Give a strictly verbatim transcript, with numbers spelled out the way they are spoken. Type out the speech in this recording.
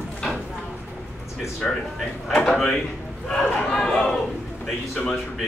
Let's get started. Hi, everybody. Uh, Hello. Thank you so much for being.